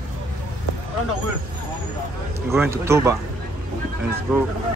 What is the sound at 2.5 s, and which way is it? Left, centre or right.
Speech, centre.